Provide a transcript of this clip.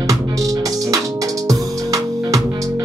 (no speech)